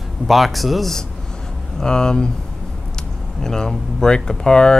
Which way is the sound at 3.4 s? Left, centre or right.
Centre.